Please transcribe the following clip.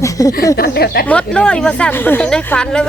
ตัดแล้วตัด หมดเลยว่าซั่นบัดนี้ในฝันเลย